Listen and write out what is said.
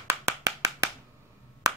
(no speech)